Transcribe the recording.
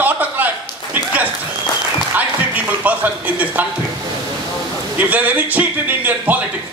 Autocrat, biggest anti-people person in this country. If there is any cheat in Indian politics,